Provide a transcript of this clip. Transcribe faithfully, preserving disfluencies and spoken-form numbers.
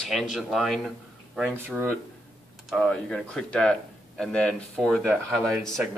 Tangent line running through it. Uh, you're gonna click that, and then for that highlighted segment,